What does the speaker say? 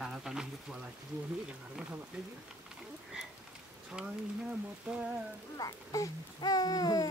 छैन म त।